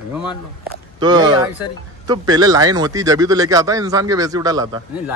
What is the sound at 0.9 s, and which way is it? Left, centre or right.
Speech, centre.